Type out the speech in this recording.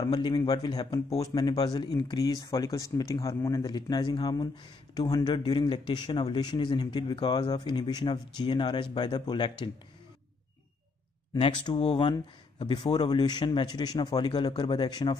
Normal living, what will happen? Postmenopausal increase follicle stimulating hormone and the luteinizing hormone. 200 during lactation, ovulation is inhibited because of inhibition of GnRH by the prolactin. Next 201, before ovulation, maturation of follicle occur by the action of